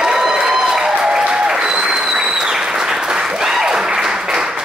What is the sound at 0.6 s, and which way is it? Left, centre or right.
Applause, centre.